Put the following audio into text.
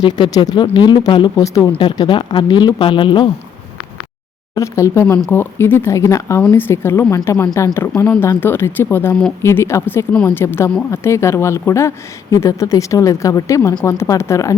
శ్రీకర్ చేతిలో నీళ్లు పాలు పోస్తూ ఉంటారు కదా, ఆ నీళ్లు పాలల్లో కలిపామనుకో, ఇది తాగిన ఆవని శ్రీకర్లు మంట మంట అంటారు. మనం దాంతో రెచ్చిపోదాము, ఇది అపశకునం అని చెప్దాము. అత్తయ్య గారు వాళ్ళు కూడా ఈ దత్తత ఇష్టం లేదు కాబట్టి మనకు వంత పాడతారు అని.